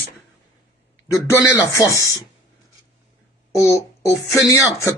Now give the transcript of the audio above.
De donner la force aux fainéants.